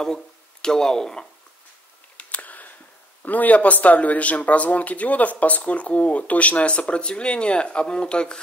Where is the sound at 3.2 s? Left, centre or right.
Left.